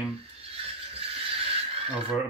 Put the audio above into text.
Over.